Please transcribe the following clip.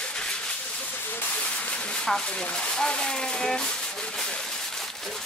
You pop it in the oven.